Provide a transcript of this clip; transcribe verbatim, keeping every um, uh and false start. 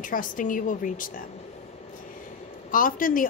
Trusting you will reach them. Often the